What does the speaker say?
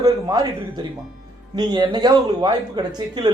பேருக்கு மாறிட்டு இருக்கு தெரியுமா? நீங்க என்னைக்காவது உங்களுக்கு வாய்ப்பு கிடைச்சி கீழே.